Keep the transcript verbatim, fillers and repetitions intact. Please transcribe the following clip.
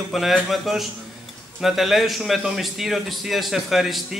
Πνεύματος, να τελέσουμε το μυστήριο της Θείας Ευχαριστίας.